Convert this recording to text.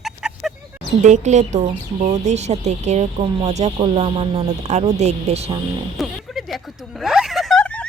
দেখলে তো বৌদির সাথে কিরকম মজা করলো আমার ননদ, আরও দেখবে সামনে। দেখো তোমরা।